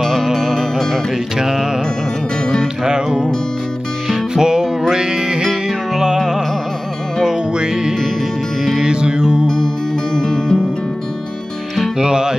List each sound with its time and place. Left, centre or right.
0.0 s music: centre
1.4 s music: centre
2.8 s music: centre
10.1 s music: centre
11.7 s music: centre